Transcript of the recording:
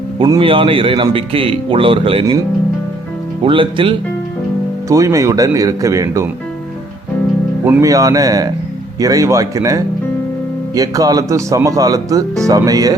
உண்மையான இறை நம்பிக்கை உள்ளவர்களெனின் உள்ளத்தில் தூய்மையுடன் இருக்க வேண்டும். உண்மையான இறைவாக்கின எக்காலத்து சமகாலத்து சமய.